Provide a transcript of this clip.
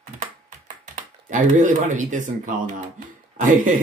I really want to beat this in call now.